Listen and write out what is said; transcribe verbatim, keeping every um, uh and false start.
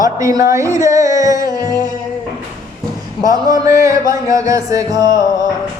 মাটি নাই রে, ভাঙনে ভাঙা গেছে ঘর।